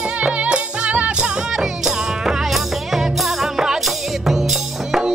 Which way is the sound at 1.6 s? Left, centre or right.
Centre.